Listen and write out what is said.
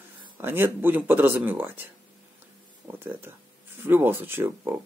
А нет, будем подразумевать. Вот это. В любом случае,